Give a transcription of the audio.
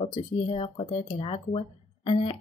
أحط فيها قطعة العجوة. أنا.